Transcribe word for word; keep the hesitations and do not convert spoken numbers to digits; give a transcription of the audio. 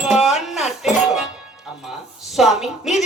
అన్నట్టు అమ్మా. స్వామి. మీది.